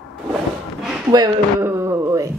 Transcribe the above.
Wait, wait, wait, wait, wait, wait.